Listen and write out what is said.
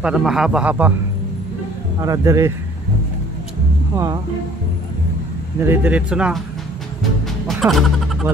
Para mahaba-haba. Ara dire. Dire-diretso na.